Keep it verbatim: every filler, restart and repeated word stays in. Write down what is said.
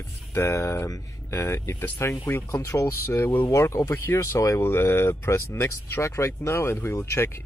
The, uh, if the steering wheel controls uh, will work over here. So I will uh, press next track right now and we will check.